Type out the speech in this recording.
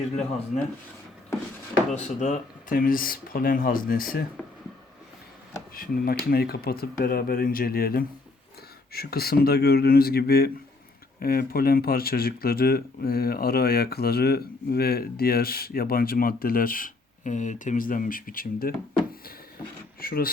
Kirli hazne. Burası da temiz polen haznesi. Şimdi makineyi kapatıp beraber inceleyelim. Şu kısımda gördüğünüz gibi polen parçacıkları, arı ayakları ve diğer yabancı maddeler temizlenmiş biçimde. Şurası.